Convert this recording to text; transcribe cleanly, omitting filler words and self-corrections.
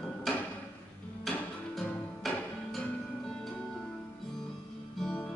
(no speech)